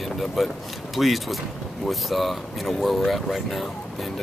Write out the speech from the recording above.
But pleased with you know, where we're at right now, and.